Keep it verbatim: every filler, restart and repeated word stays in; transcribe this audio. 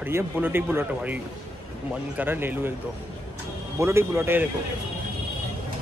ये बुलेट ही बुलेट भाई, मन कर ले लूँ एक दो बुलेट ही बुलेट है। देखो।